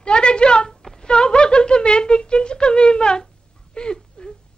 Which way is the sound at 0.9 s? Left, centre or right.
Left.